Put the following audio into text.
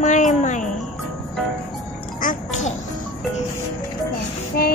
Marmar. Okay. The